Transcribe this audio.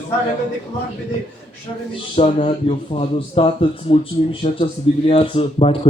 Shanadio Fados, Tată, îți mulțumim și această dimineață. Батько,